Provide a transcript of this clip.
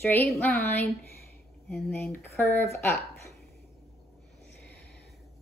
Straight line and then curve up.